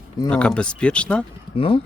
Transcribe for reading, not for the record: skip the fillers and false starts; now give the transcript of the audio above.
No. Taka bezpieczna? No.